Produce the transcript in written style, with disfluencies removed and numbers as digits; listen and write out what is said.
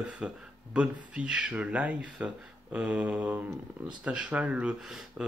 Bonefish Life, c'est un cheval.